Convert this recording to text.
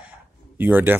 You are definitely.